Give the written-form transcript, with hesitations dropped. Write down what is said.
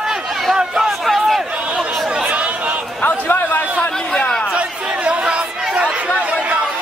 反对暴力！后一摆来算你啊！真心流氓！后一摆。